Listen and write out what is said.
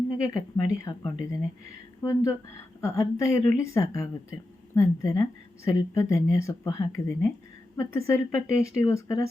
ಸಣ್ಣಗೆ ಕಟ್ ಮಾಡಿ ಹಾಕ್ಕೊಂಡಿದ್ದೀನಿ. ಒಂದು ಅರ್ಧ ಈರುಳ್ಳಿ ಸಾಕಾಗುತ್ತೆ. ನಂತರ ಸ್ವಲ್ಪ ಧನಿಯಾ ಸೊಪ್ಪು ಹಾಕಿದ್ದೀನಿ ಮತ್ತು ಸ್ವಲ್ಪ ಟೇಸ್ಟಿಗೋಸ್ಕರ.